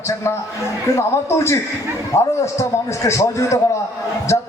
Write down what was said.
না, কিন্তু আমার তো উচিত আরও 10টা মানুষকে সহযোগিতা করা, যাতে।